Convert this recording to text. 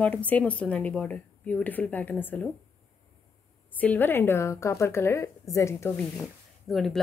Bottom same వస్తుందండి border. Beautiful pattern అసలు. Silver and copper colour జరీతో వీవింగ్. ఇదిగోండి.